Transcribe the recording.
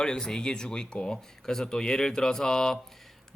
여기서 얘기해주고 있고, 그래서 또 예를 들어서.